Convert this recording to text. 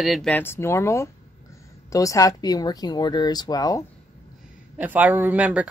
Advanced Normal. Those have to be in working order as well. If I remember